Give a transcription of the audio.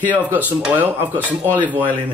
Here I've got some oil. I've got some olive oil in